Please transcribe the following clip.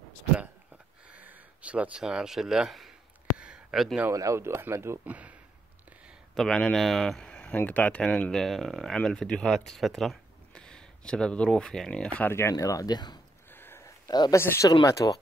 بسم الله، والصلاة والسلام على رسول الله. عدنا والعود أحمد. طبعا أنا انقطعت عن عمل فيديوهات فترة بسبب ظروف يعني خارجة عن إرادة، بس الشغل ما توقف.